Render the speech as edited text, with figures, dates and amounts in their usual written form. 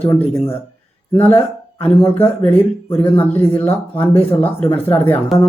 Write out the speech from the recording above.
കൊണ്ടിരിക്കുന്നത്. എന്നാൽ അനുമോൾക്ക് വെളിയിൽ ഒരുവിധം നല്ല രീതിയിലുള്ള ഫാൻ ബേസ് ഉള്ള ഒരു മത്സരാർത്ഥിയാണ്.